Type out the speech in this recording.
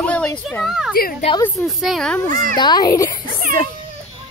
Lily spin. Dude, that was insane. I almost died.